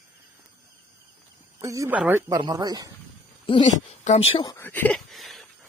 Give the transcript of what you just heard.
बारबाय बारमारबाय गामसायाव।